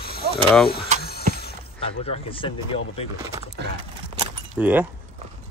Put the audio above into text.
Oh. Dad, what do you reckon sending the armour big one? Yeah.